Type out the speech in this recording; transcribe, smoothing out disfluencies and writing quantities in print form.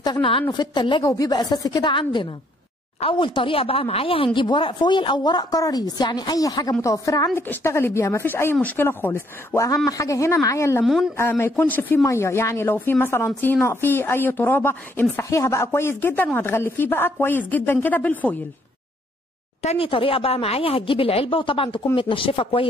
نستغنى عنه في التلاجة وبيبقى أساسي كده عندنا. أول طريقه بقى معايا هنجيب ورق فويل أو ورق كراريس، يعني اي حاجة متوفرة عندك اشتغلي بيها، مفيش اي مشكلة خالص. واهم حاجة هنا معايا الليمون، ما يكونش فيه مية، يعني لو في مثلا طينه في اي ترابه امسحيها بقى كويس جدا وهتغلفيه بقى كويس جدا كده بالفويل. تاني طريقه بقى معايا هتجيبي العلبة وطبعا تكون متنشفه كويس.